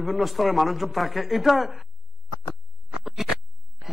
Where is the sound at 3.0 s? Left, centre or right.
Centre.